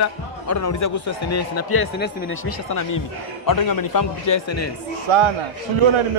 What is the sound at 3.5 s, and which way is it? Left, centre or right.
A man's voice, left.